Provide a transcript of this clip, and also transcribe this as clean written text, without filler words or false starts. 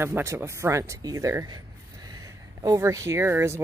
Have much of a front either. Over here is